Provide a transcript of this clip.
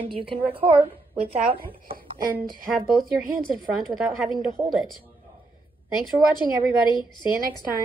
And you can record without and have both your hands in front without having to hold it. Thanks for watching, everybody. See you next time.